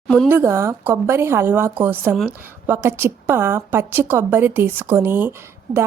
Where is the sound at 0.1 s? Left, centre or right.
Centre.